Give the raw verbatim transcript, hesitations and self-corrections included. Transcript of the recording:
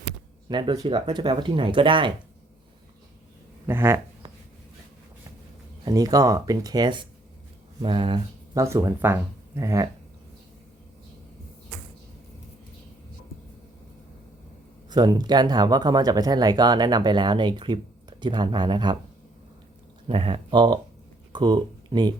นะโดชิระก็จะแปลว่าที่ไหนก็ได้ นะฮะ อันนี้ก็เป็นเคส มาเล่าสู่กันฟังนะฮะ ส่วนการถามว่าเขามาจากประเทศอะไรก็แนะนำไปแล้วในคลิปที่ผ่านมานะครับ นะฮะโอ คุนิ